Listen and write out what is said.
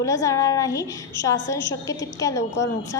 जाणार नाही. शासन शक्य तितक्या लवकर नुकसान.